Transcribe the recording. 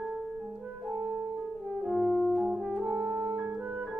(no speech)